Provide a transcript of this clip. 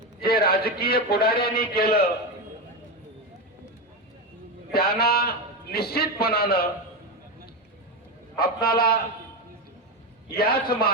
जे राजकीय पुढाऱ्यांनी केलं, त्यांना निश्चितपणानं आपणाला याच.